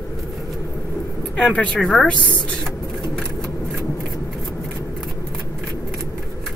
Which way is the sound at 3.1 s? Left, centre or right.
Centre.